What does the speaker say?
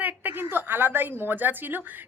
একটা কিন্তু আলাদাই মজা ছিল।